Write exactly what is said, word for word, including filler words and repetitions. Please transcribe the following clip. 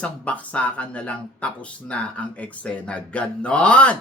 Isang baksakan na lang, tapos na ang eksena. Ganon!